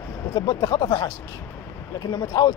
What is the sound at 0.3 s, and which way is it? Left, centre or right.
Speech, left.